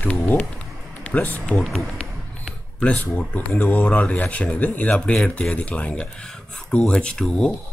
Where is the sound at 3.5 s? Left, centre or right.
Left.